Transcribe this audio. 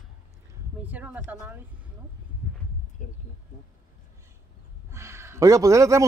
Me hicieron los análisis, ¿no? Oiga, pues ahí le traemos.